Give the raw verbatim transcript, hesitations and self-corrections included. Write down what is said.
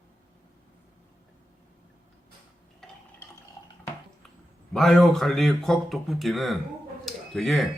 마요 갈릭 콕 떡볶이는 되게.